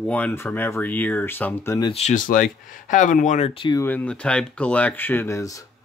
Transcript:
One from every year or something. It's just like having one or two in the type collection is